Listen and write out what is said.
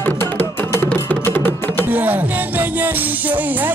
Yeah.